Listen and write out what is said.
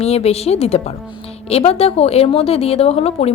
বেশি দিতে পারো। এবার দেখো এর মধ্যে দিয়ে দেওয়া হলো।